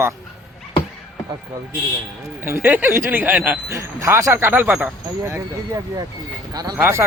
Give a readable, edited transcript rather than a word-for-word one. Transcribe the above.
বিচুলি খায় না, ঘাস আর কাঁঠাল পাতা, ঘাস আর।